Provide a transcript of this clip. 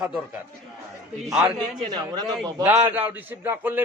দরকার। আর না, রিসিভ না করলে।